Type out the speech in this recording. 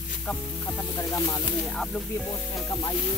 कब खत्म करेगा मालूम नहीं। आप लोग भी मोस्ट welcome, आइए।